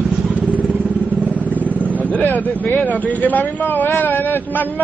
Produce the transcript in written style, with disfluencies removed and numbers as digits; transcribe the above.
O, dali, o, tingin, o, tingin kay mami mo. Ayan, ayan, si mami mo.